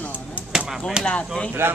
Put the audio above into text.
Con latte.